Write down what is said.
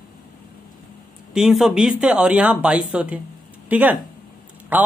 320 थे और यहाँ 2200 थे, ठीक है।